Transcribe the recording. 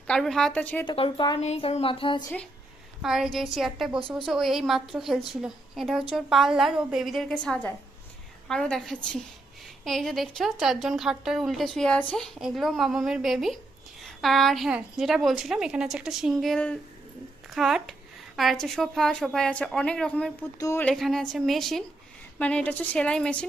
কারুর হাত আছে তো কারুর পা নেই, কারুর মাথা আছে। আর এই যে চেয়ারটায় বসে বসে ও এই মাত্র খেলছিল। এটা হচ্ছে ওর পার্লার, ও বেবিদেরকে সাজায়। আরও দেখাচ্ছি, এই যে দেখছো চারজন খাটটার উল্টে শুয়ে আছে, এগুলো মামামের বেবি। আর হ্যাঁ, যেটা বলছিলাম, এখানে আছে একটা সিঙ্গেল খাট, আর আছে সোফা, সোফায় আছে অনেক রকমের পুতুল, এখানে আছে মেশিন, মানে এটা হচ্ছে সেলাই মেশিন।